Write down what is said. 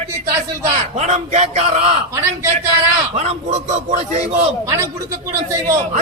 தாசில்தார் பணம் கேட்காரா? பணம் கேட்காரா? பணம் கொடுக்க கூட செய்வோம். பணம் கொடுக்க கூட செய்வோம்.